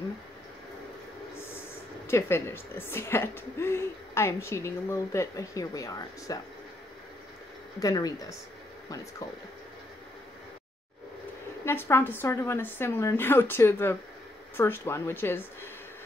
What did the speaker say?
To finish this yet. I am cheating a little bit, but here we are. So, I'm gonna read this when it's cold. Next prompt is sort of on a similar note to the first one, which is,